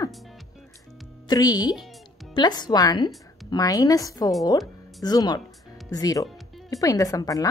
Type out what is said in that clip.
3 plus 1 minus 4 zoom out 0. இப்போ இந்த some பண்ணலாம்.